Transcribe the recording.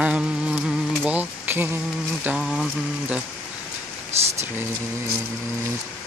I'm walking down the street.